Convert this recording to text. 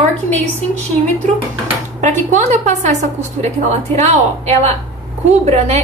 Que meio centímetro, pra que quando eu passar essa costura aqui na lateral, ó, ela cubra, né,